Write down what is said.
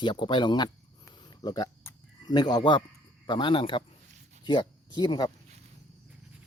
สียบเข้าไปแล้วงัด แล้วก็ นึกออกว่าประมาณนั้นครับ เชือกคีมครับ